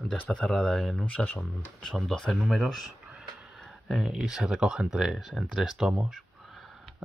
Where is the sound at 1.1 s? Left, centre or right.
Left.